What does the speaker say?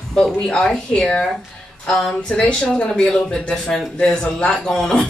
But we are here. Today's show is going to be a little bit different. There's a lot going on.